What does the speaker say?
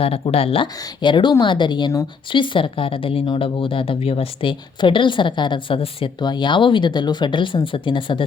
ಕೂಡ ಅಲ್ಲ. ಎರಡೂ ಮಾದರಿಯನ್ನು ಸ್ವಿಸ್ ಸರ್ಕಾರದಲ್ಲಿ ನೋಡಬಹುದಾದ ವ್ಯವಸ್ಥೆ. ಫೆಡರಲ್ ಸರ್ಕಾರದ ಸದಸ್ಯತ್ವ ಯಾವ ವಿಧದಲ್ಲೂ ಫೆಡರಲ್ ಸಂಸತ್ತಿನ ಸದಸ್ಯ.